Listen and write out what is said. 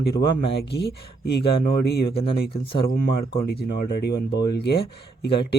Maggi ಈಗ ನೋಡಿ, ಇವಾಗ ನಾನು ಇದನ್ನು ಸರ್ವ್ ಮಾಡ್ಕೊಂಡಿದ್ದೀನಿ ಆಲ್ರೆಡಿ ಒಂದು ಬೌಲ್ಗೆ. ಈಗ.